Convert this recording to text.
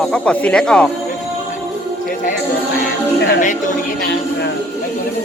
ก็กด select ออก ใช้ตัวแปรไม่ตัวนี้นะ ไอ้ตัวนี้